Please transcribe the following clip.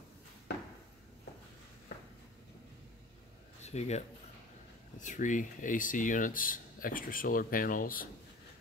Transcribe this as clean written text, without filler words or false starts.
So you got 3 AC units, extra solar panels.